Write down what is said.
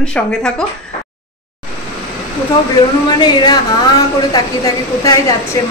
সঙ্গে থাকো। কোথাও বেরোনো মানে এরা হাঁ করে তাকিয়ে থাকে কোথায় যাচ্ছে।